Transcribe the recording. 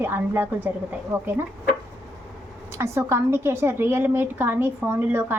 అన్బ్లాక్లు జరుగుతాయి, ఓకేనా? So communication real meet కానీ ఫోన్లో కానీ.